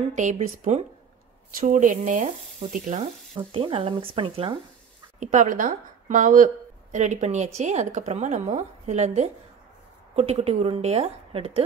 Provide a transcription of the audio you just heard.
1 table spoon சூடு எண்ணெயை ஊற்றிக்கலாம். ஊற்றி நல்லா மிக்ஸ் பண்ணிக்கலாம். இப்போ அவ்வளோதான், மாவு ரெடி பண்ணியாச்சு. அதுக்கப்புறமா நம்ம இதுலேருந்து குட்டி குட்டி உருண்டையாக எடுத்து.